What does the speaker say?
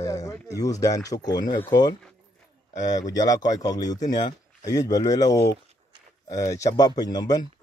Youth dan cuk kon ëkööl, ku jɔl a kɔc kɔ̈k liu thïn ya, awiëc ba lueel a wook, shabab piny nɔm ëbɛ̈n.